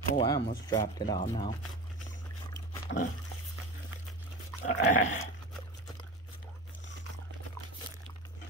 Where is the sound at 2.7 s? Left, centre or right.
Left.